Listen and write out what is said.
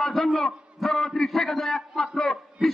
জন্য জননেত্রী শেখ হাসিনা একমাত্র।